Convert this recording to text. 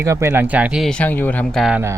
นี่ก็เป็นหลังจากที่ช่างยูทำการ